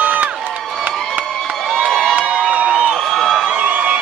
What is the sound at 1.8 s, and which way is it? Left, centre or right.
Crowd, centre.